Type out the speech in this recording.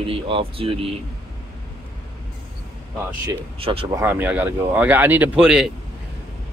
Off duty. Oh shit, trucks are behind me. I gotta go. I need to put it.